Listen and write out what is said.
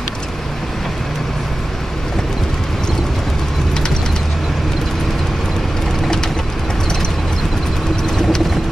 (no speech)